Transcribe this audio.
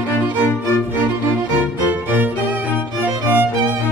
(no speech)